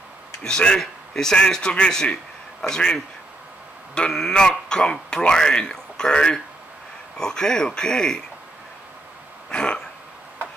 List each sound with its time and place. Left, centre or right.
0.4 s speech: centre
9.5 s throat clearing: centre